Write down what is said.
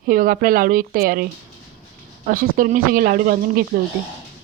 हे बघा, आपला लाडू एक तयार आहे. असेच करून मी सगळे लाडू बांधून घेतले होते.